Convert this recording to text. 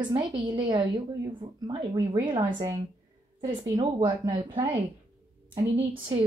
Because maybe, Leo, you might be realizing that it's been all work, no play, and you need to